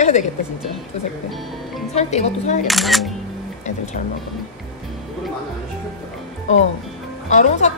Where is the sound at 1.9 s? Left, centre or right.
Left.